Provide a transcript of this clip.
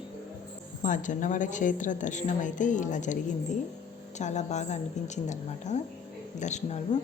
మా జొన్నవాడ క్షేత్ర దర్శనం అయితే ఇలా జరిగింది. చాలా బాగా అనిపించింది అనమాట దర్శనాలు.